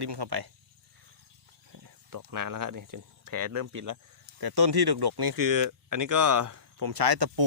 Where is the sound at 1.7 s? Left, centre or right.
Right.